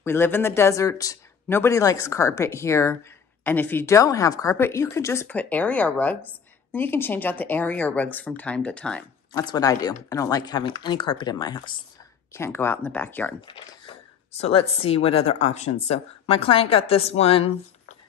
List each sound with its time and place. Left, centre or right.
0.0 s speech: centre
13.5 s speech: centre